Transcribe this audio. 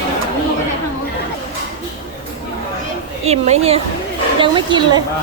อิ่มไหมเฮีย ยังไม่กินเลย